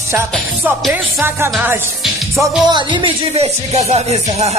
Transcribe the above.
Chata, só pensa sacanagem. Só vou ali me divertir com as amizades.